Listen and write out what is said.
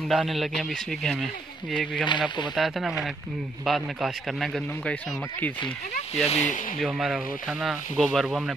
डालने लगे हैं अब इस बीघे में। ये एक बीघा मैंने आपको बताया था ना, मैंने बाद में काश्त करना है गंदम का, इसमें मक्की थी। ये अभी जो हमारा वो था ना गोबर, वो हमने।